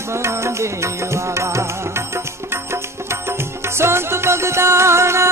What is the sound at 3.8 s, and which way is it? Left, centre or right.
Music, right.